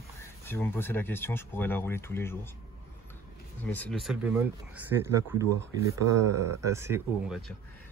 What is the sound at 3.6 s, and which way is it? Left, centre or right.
Speech, centre.